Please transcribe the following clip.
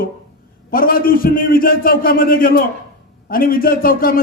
परवा दिवशी मी विजय चौकामध्ये गेलो आणि विजय चौकामध्ये.